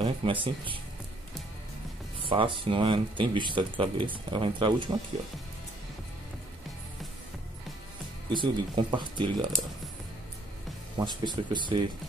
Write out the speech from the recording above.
Tá vendo como é simples? Fácil, não é? Não tem bicho de cabeça. Ela vai entrar a última aqui, ó. Por isso eu digo, compartilhe, galera, com as pessoas que você